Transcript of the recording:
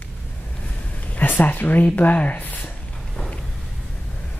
As that rebirth.